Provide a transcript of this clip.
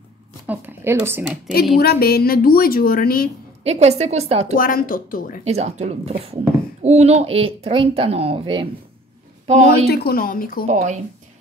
Ok, e lo si mette lì. E Dura ben 2 giorni. E questo è costato 48 ore. Esatto, il profumo. 1,39. Poi, molto economico. Poi.